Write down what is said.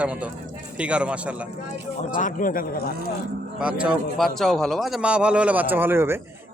মতো ফিগারও মাশাআল্লাহ। বাচ্চাও ভালো। আচ্ছা, মা ভালো হলে বাচ্চা ভালোই হবে।